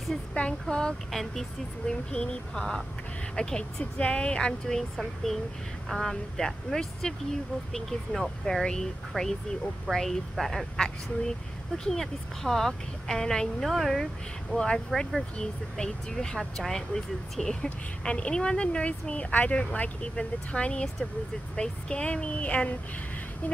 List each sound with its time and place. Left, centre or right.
0.1 s speech: centre
1.1 s a woman's voice: centre
1.9 s a woman's voice: centre
9.8 s a woman's voice: centre
13.7 s a woman's voice: centre
14.5 s speech: left
14.9 s a woman's voice: centre
15.3 s speech: centre